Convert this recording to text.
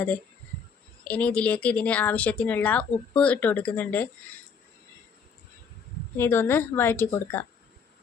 ഇനി ഇതിലേക്ക് ഇതിന് ആവശ്യത്തിനുള്ള ഉപ്പ് ഇട്ട് കൊടുക്കുന്നുണ്ട്. ഇനി ഇതൊന്ന് വഴറ്റി കൊടുക്കാം.